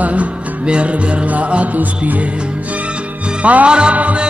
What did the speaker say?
Verla a tus pies para poder.